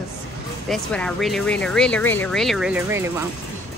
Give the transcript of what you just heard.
That's what I really, really, really, really, really, really, really want.